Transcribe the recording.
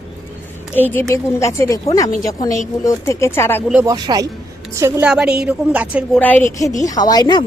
এই যে বেগুন গাছে দেখুন, আমি যখন এইগুলো থেকে চারাগুলো বসাই সেগুলো আবার এইরকম গাছের গোড়ায় রেখে দিই, হাওয়ায় না।